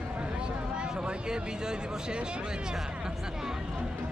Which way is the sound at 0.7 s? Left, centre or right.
Right.